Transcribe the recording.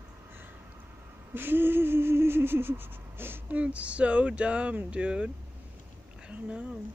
It's so dumb, dude. I don't know.